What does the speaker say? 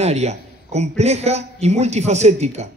Compleja y multifacética.